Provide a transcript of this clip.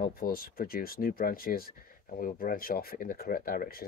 Help us produce new branches, and we will branch off in the correct direction.